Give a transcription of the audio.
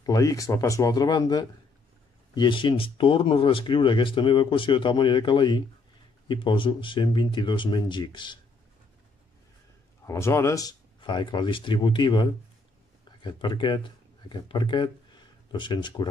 La x la passo a l'altra banda i així ens torno a reescriure aquesta meva equació de tal manera que la y hi poso 122 menys x. Aleshores, faig la distributiva, aquest per aquest, aquest per aquest, 240.